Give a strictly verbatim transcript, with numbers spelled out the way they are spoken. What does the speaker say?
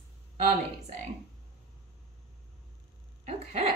Amazing. Okay.